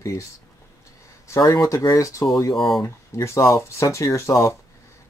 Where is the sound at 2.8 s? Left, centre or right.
Left.